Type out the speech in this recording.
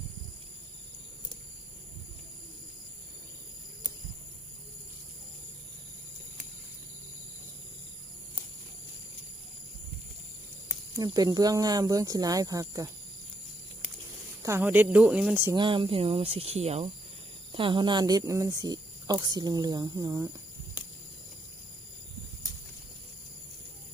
มันเป็นเบื้องงามเบื้องขี้ร้ายผักกะ ถ้าเฮาเด็ดดุนี่มันสิงามพี่น้อง มันสิเขียว ถ้าเฮานานเด็ดนี่มันสิออกสีเหลืองๆ พี่น้อง